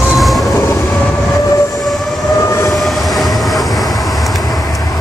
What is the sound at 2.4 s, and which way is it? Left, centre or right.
Train, left.